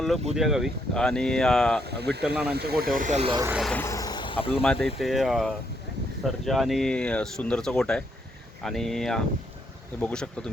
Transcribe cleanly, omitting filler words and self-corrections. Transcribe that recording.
आलो बुध या गावी आणि विठ्ठल नानांच्या गोट्यावरती आलो आहोत आपण. आपल्याला माहीत आहे इथे सर्जा आणि सुंदरचा गोटा आहे आणि हे बघू शकता तुम्ही.